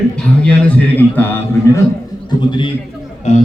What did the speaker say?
방해하는 세력이 있다 그러면은 그분들이.